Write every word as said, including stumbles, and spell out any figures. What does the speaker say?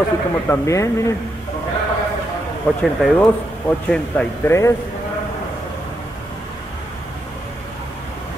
Así como también, miren, ochenta y dos, ochenta y tres.